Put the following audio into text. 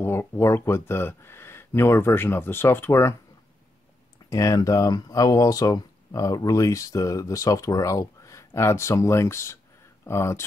work with the newer version of the software. And I will also release the software. I'll add some links to